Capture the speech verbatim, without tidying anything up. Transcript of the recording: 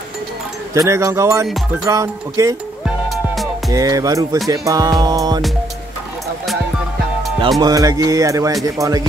Macam mana kawan-kawan? First round, okey? Okey, baru first check pound. Lama lagi, ada banyak check pound lagi.